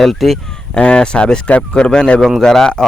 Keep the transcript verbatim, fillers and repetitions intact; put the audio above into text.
চ্যানেলটি সাবস্ক্রাইব করবেন এবং যারা।